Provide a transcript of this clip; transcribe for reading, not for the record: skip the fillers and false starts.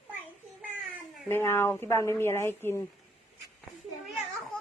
ไปที่บ้านนะ ไม่เอาที่บ้านไม่มีอะไรให้กิน หนูอยากเอา